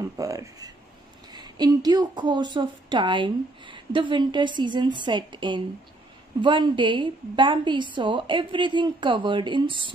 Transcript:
In due course of time, the winter season set in. One day, Bambi saw everything covered in snow.